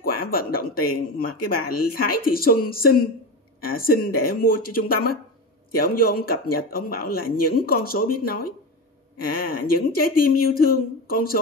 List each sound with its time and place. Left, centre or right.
0.0 s speech: left